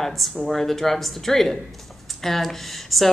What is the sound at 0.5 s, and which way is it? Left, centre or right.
Speech, centre.